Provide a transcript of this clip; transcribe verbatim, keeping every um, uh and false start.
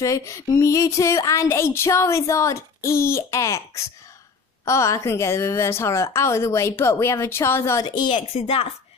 Mewtwo and a Charizard E X. Oh, I couldn't get the reverse holo out of the way, but we have a Charizard E X, so that's